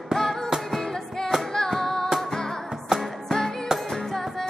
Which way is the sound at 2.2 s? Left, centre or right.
Centre.